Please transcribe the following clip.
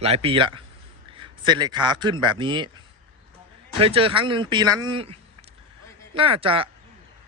หลายปีละ เศษเหล็กขาขึ้นแบบนี้ เคยเจอครั้งหนึ่งปีนั้น น่าจะ